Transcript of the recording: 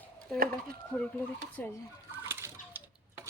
তো এই দেখো খড়িগুলো দেখেছো, এই যে।